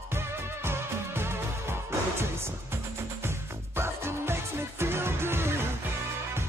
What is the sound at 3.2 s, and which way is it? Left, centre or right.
Music, right.